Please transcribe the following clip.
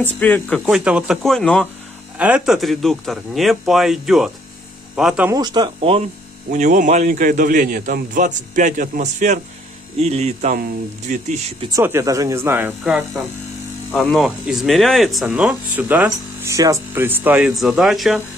Принципе, какой-то вот такой, но этот редуктор не пойдет, потому что у него маленькое давление, там 25 атмосфер или там 2500, я даже не знаю, как там оно измеряется, но сюда сейчас предстоит задача.